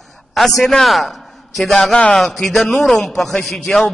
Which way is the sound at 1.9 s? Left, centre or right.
Centre.